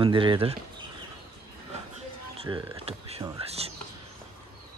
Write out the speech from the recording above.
मंदिर है इधर।